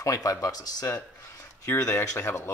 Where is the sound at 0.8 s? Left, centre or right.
Left.